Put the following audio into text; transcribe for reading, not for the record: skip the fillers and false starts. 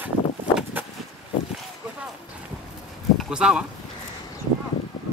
Uko sawa?